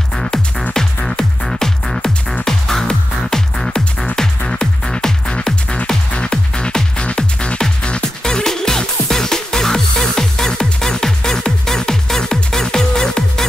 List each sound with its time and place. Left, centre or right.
0.1 s music: centre